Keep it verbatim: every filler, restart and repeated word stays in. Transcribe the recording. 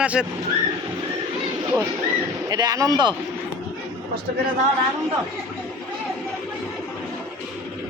আসেন। ও, এটা আনন্দ, কষ্ট করে যাওয়ার আনন্দ।